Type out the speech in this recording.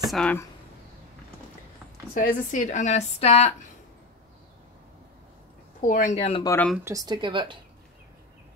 So as I said, I'm going to start pouring down the bottom just to give it